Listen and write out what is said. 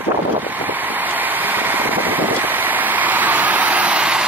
(no speech)